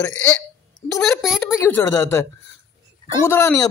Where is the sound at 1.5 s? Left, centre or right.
Centre.